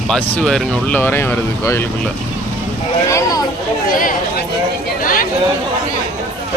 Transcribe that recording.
Bus வருங்க, உள்ள வரையும் வருது கோயிலுக்குள்ள.